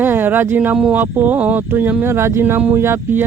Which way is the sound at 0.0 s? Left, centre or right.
Right.